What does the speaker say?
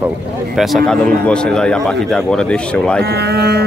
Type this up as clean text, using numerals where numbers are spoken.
Peço a cada um de vocês aí, a partir de agora, deixe seu like.